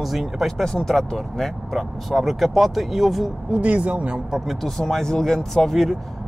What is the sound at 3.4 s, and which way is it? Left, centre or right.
Speech, right.